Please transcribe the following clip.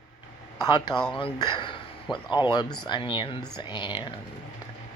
A hot dog with olives, onions, and